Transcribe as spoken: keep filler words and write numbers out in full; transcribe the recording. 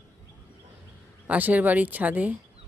পাশের বাড়ির ছাদে।